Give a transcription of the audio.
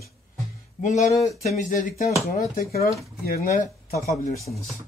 Bunları temizledikten sonra tekrar yerine takabilirsiniz.